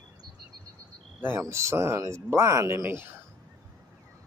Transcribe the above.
Damn sun is blinding me.